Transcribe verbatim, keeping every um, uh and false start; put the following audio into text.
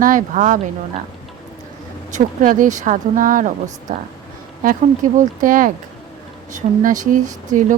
ভাব এনো না। ছোকরাদের সাধনার অবস্থা এখন কেবল ত্যাগ। সন্ন্যাসী স্ত্রীলোক।